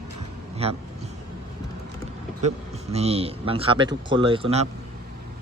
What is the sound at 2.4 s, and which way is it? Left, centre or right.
A man's voice, centre.